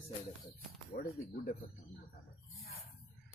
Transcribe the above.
Side effects. What is the good effect on the tobacco?